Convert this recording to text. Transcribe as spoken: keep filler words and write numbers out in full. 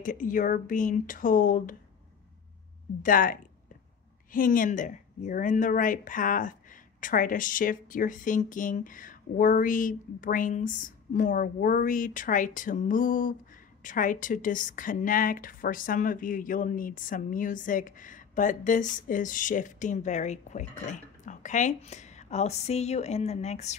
You're being told that hang in there. You're in the right path. Try to shift your thinking. Worry brings more worry. Try to move. Try to disconnect. For some of you, you'll need some music, but this is shifting very quickly. Okay? I'll see you in the next